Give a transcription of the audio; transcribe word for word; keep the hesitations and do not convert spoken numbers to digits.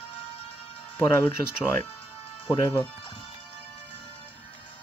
But I will just try whatever.